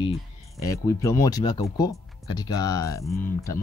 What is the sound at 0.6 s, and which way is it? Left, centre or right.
Speech, centre.